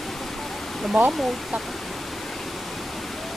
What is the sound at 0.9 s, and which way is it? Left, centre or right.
Speech, right.